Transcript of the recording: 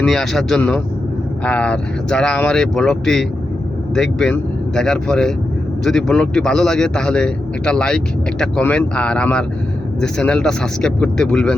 নিয়ে আসার জন্য। আর যারা আমার এই ব্লগটি দেখবেন, দেখার পরে যদি ব্লগটি ভালো লাগে তাহলে একটা লাইক, একটা কমেন্ট আর আমার যে চ্যানেলটা সাবস্ক্রাইব করতে ভুলবেন।